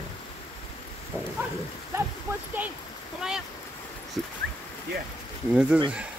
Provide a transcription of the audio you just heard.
Bleibst du wohl stehen? Komm mal her. Hier.